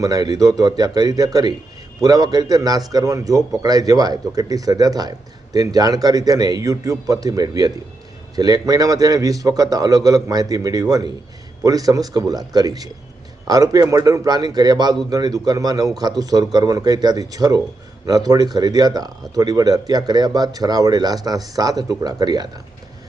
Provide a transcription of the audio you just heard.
બનાવી લીધો હતો. હત્યા કઈ રીતે કરી, પુરાવા કઈ રીતે નાશ કરવાનો, જો પકડાઈ જવાય તો કેટલી સજા થાય તેની જાણકારી તેને યુટ્યુબ પરથી મેળવી હતી. છેલ્લા એક મહિનામાં તેણે 20 વખત અલગ અલગ માહિતી મેળવી હોવાની પોલીસ સમક્ષ કબૂલાત કરી છે. આરોપીએ મર્ડરનું પ્લાનિંગ કર્યા બાદ ઉધનાની દુકાનમાં નવું ખાતું શરૂ કરવાનું કહી ત્યાંથી છરો અને હથોડી ખરીદ્યા હતા. હથોડી વડે હત્યા કર્યા બાદ છરા વડે લાશના 7 ટુકડા કર્યા હતા.